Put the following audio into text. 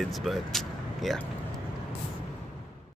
But yeah.